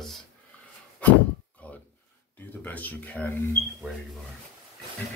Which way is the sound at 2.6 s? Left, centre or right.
Left.